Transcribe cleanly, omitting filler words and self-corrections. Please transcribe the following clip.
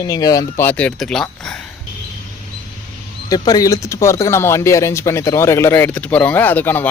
நீங்கள் வந்து பார்த்து எடுத்துக்கலாம். டிப்பர் இழுத்துட்டு போகிறதுக்கு நம்ம வண்டி அரேஞ்ச் பண்ணி தருவோம். ரெகுலராக எடுத்துகிட்டு போகிறவங்க அதுக்கான.